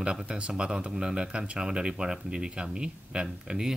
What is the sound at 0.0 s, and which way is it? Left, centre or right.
Speech, right.